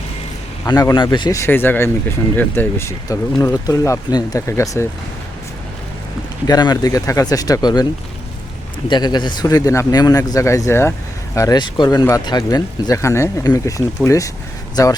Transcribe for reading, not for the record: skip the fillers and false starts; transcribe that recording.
আনাগোনা বেশি, সেই জায়গায় ইমিগ্রেশন রেট দেয় বেশি। তবে অনুরোধ করলে আপনি দেখা গেছে গ্রামের দিকে থাকার চেষ্টা করবেন। দেখা গেছে ছুটির দিন আপনি এমন এক জায়গায় যা রেস্ট করবেন বা থাকবেন যেখানে ইমিগ্রেশন পুলিশ যাওয়ার।